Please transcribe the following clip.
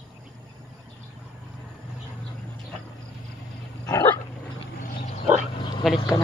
Galit ka na.